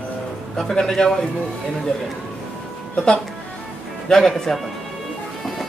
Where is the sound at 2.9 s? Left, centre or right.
Centre.